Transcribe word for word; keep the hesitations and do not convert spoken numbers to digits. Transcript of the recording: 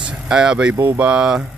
A R V bull bar.